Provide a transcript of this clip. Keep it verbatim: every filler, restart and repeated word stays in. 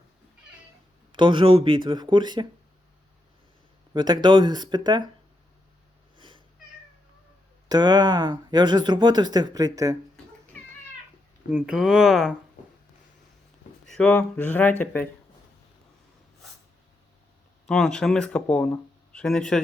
То вже обід, ви в курсі? Ви так довго спите? Та, я вже з роботи встиг прийти. Да. Все, жрать опять. Вон, ще миска повна. Ще не все.